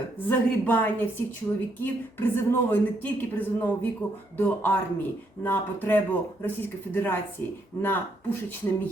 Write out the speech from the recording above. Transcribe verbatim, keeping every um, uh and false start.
Загрібання всіх чоловіків призивного і не тільки призивного віку до армії на потребу Російської Федерації, на пушечне.